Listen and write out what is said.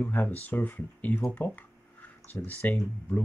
You have a Surfan EvoPop, so the same blue